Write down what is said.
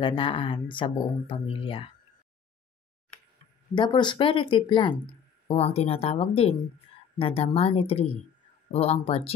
Kasaganaan sa buong pamilya. The prosperity plant o ang tinatawag din na the money tree o ang.